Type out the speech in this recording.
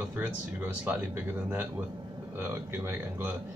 threads, you go slightly bigger than that with Gilmag Angler.